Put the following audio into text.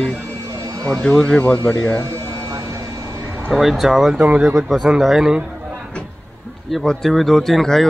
और जूस भी बहुत बढ़िया है। तो भाई चावल तो मुझे कुछ पसंद आए नहीं, ये पत्ती भी 2-3 खाई।